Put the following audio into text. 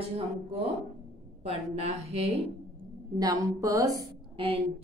आज हमको पढ़ना है नंबर्स एंड।